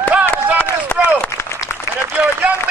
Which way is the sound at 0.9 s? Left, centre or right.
Left.